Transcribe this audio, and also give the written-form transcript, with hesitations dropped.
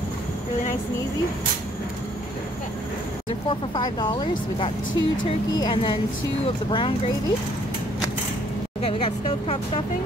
Really nice and easy. They're 4 for $5. We got 2 turkey and then 2 of the brown gravy. Okay, we got stovetop stuffing.